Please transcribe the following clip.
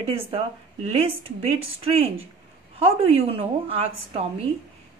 It is the least bit strange. "How do you know?" asked Tommy.